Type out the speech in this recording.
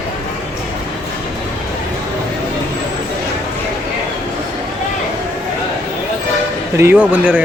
ನೋಡಿ, ಇವಾಗ ಬಂದಿರೋ.